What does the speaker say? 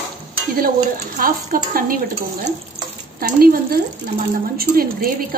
இதில் ஒரு half cup தண்ணி விட்டுக்கோங்க. தண்ணி வந்து நம்ம அந்த மஞ்சூரியன் கிரேவிக்கு.